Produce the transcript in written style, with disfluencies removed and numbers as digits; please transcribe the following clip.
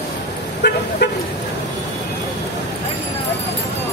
(no speech)